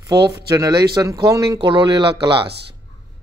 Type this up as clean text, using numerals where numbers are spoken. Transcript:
Fourth generation Corning Gorilla Glass.